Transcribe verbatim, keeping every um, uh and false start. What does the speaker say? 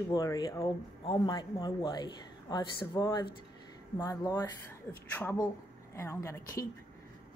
Worry, I'll, I'll make my way. I've survived my life of trouble, and I'm gonna keep.